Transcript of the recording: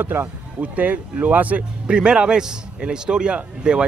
Otra, usted lo hace primera vez en la historia de